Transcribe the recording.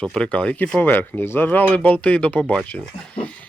Що, прикол? Які поверхні? Зажали болти і до побачення.